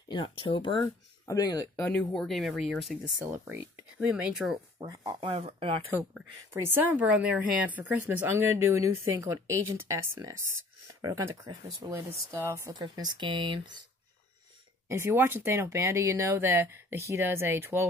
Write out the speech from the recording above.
In October. I'm doing a new horror game every year so to celebrate. It'll be my intro in October. For December, on the other hand, for Christmas, I'm going to do a new thing called Agent Smas. Where all kinds of Christmas-related stuff, the Christmas games. And if you watch Nathaniel Bandy, you know that he does a 12